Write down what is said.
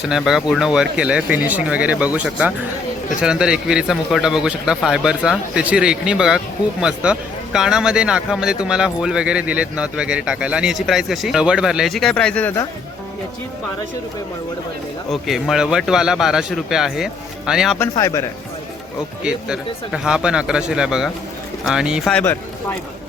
नाही बघा, पूर्ण वर्क केलं आहे, फिनिशिंग वगैरे बघू शकता. त्याच्यानंतर एकविरीचा मुखवटा बघू शकता फायबरचा. त्याची रेखणी बघा, खूप मस्त. कानामध्ये, नाकामध्ये तुम्हाला होल वगैरे दिलेत नथ वगैरे टाकायला. आणि याची प्राइस कशी? मळवट भरला, याची काय प्राइस आहे दादा? याची 1200 रुपये मळवट भरलेला. ओके, मळवटवाला 1200 रुपये आहे आणि हा पण फायबर आहे. ओके, तर हा पण 1100ला आहे बघा आणि फायबर. फायबर.